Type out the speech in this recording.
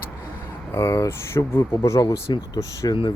Що б ви побажали всім, хто ще не